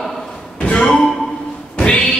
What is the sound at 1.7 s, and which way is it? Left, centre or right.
Music, centre.